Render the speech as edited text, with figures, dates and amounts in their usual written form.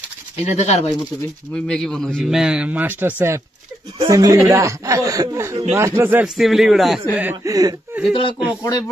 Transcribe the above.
ଏଇନା ଦେଖାର ଭାଇ, ମତେ ବି, ମୁଇଁ ମ୍ୟାଗି ବନଉଛି। Master chef ସିମଲିଗୁଡ଼ା। Master chef ସିମଲିଗୁଡ଼ା। ଯେତେବେଳେ କଡ଼େଇ।